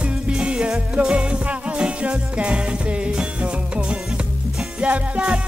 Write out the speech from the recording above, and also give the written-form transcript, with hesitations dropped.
To be alone, I just can't take no more. You've got